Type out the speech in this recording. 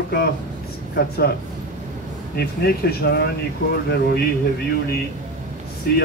כך קצר. לפני כשנה ניקול ורועי הביאו לי שיא.